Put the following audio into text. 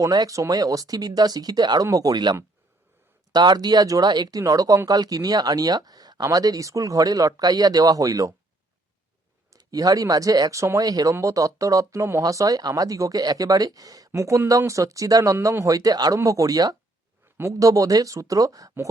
কোনো এক সময়ে অস্থিবিদ্যা শিখিতে আরম্ভ করিলাম। তার দিয়া জোড়া একটি নরকঙ্কাল কিনিয়া আনিয়া আমাদের স্কুল ঘরে লটকাইয়া দেওয়া হইল। ইহারই মাঝে এক সময়ে হেরম্ব তত্ত্বরত্ন মহাশয় আমাদিগকে একেবারে মুকুন্দং সচ্চিদানন্দং হইতে আরম্ভ করিয়া মুগ্ধবোধের সূত্র।